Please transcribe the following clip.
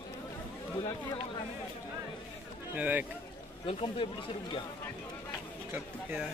ये देख। Welcome to APTC रुक गया। कब गया।